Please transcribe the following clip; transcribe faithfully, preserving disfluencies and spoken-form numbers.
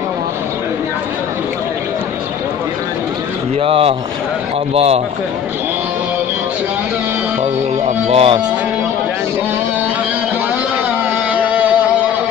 Ya Aba Fazl Abbas.